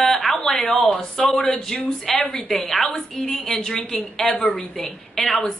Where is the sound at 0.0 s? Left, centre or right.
Centre.